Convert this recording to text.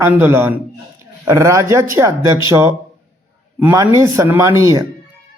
आंदोलन राज्याचे अध्यक्ष माननीय सन्माननीय.